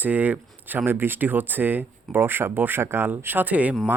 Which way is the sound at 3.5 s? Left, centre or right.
Right.